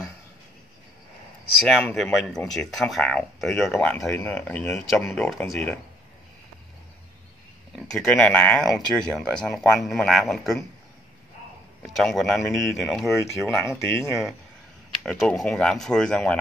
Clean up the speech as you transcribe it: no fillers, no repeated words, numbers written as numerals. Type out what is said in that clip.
Xem thì mình cũng chỉ tham khảo. Tới giờ các bạn thấy nó hình như châm đốt con gì đấy. Thì cây này lá ông chưa hiểu tại sao nó quăn, nhưng mà lá vẫn cứng. Trong vườn lan mini thì nó hơi thiếu nắng một tí, nhưng tôi cũng không dám phơi ra ngoài.